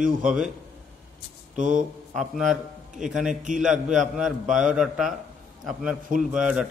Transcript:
হবে। তো আপনার এখানে কি লাগবে? আপনার বায়োডাটা, আপনার ফুল বায়োডাটা।